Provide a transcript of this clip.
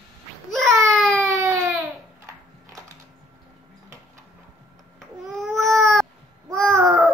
Whoa! Whoa!